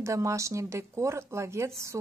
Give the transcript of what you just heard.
Домашний декор, ловец.